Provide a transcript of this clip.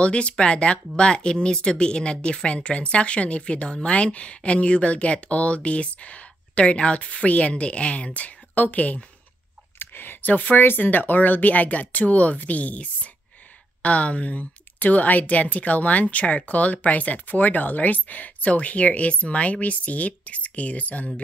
All this product, but it needs to be in a different transaction if you don't mind, and you will get all these turn out free in the end. Okay, so first in the Oral-B, I got two of these, two identical one, charcoal, price at $4. So here is my receipt. Excuse on.